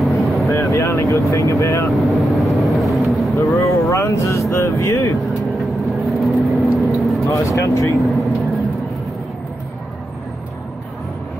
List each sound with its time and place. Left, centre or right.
0.0 s vehicle: centre
0.5 s vehicle: left
1.3 s speech: left
1.9 s vehicle: centre
3.5 s speech: left
5.7 s vehicle: centre
7.2 s speech: left